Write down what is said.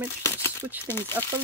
Switch things up a